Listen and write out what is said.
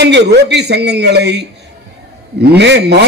4 rotary சங்கங்களை.